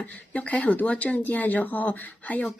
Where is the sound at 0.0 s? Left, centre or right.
Left.